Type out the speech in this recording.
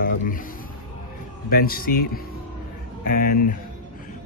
Bench seat, and